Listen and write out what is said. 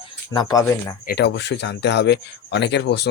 না পাবেন না, এটা অবশ্যই জানতে হবে। অনেকের প্রশ্ন।